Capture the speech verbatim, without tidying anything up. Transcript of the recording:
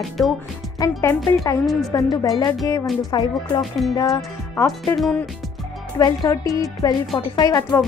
And temple timings ಬಂದು ಬೆಳಗ್ಗೆ ಒಂದು ಫೈವ್ ಓ ಕ್ಲಾಕಿಂದ afternoon twelve thirty twelve forty five ಅಥವಾ.